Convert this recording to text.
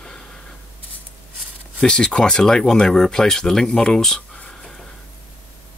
This is quite a late one. They were replaced with the Link models.